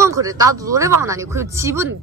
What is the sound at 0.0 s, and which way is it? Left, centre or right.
Speech, centre.